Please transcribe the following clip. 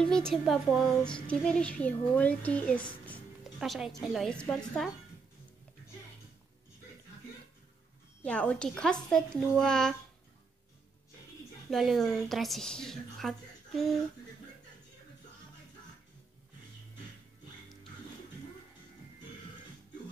Timberwolf, die will ich mir holen. Die ist wahrscheinlich ein neues Monster. Ja, und die kostet nur 39 Franken.